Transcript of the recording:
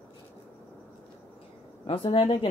No se tiene que.